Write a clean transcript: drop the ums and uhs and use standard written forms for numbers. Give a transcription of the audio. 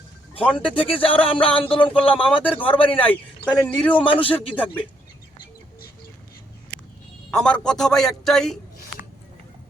ফ্রন্টে থেকে যারা আমরা আন্দোলন করলাম, আমাদের ঘরবাড়ি নাই, তাহলে নিরীহ মানুষের কি থাকবে? আমার কথা ভাই একটাই।